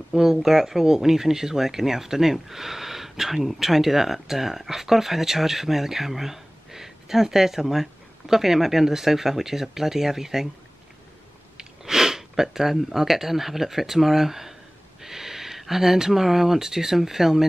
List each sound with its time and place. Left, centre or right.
0.1 s speech: centre
11.5 s a sound: centre
12.7 s speech: centre